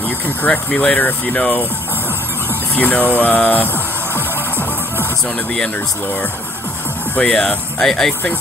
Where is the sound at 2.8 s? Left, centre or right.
Left.